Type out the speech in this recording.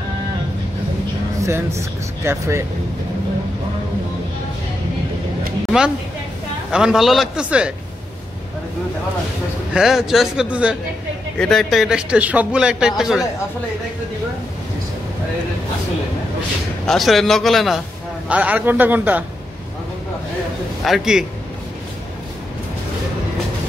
Sense cafe. এখন ভালো লাগতেছে? হ্যাঁ, চয়েস করতেছে। এটা একটা, এটা একটা, সবগুলো একটা একটা করে। আসলে এটা একটা দিবে। আসলে নকলে না। আর আর কোনটা কোনটা আর কি?